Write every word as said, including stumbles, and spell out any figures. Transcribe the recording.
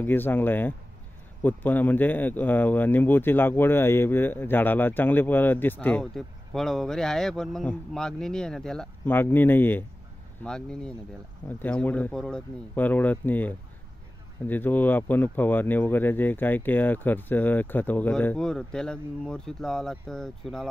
चांगलं आहे उत्पन्न म्हणजे अ, निंबूची लागवड आहे झाडाला चांगले प- दिसते. हो, ते फळ वगैरे आहे, पण मग मागणी नाही आहे ना त्याला. मागणी नाही आहे. मागणी नाही आहे ना त्याला. त्यामुळे परवडत नाही. परवडत नाही आहे. म्हणजे जो आपण फवारणी वगैरे जे काय काय खर्च, खत वगैरे. भरपूर त्याला मोरचूत लावावं लागतं, चुना.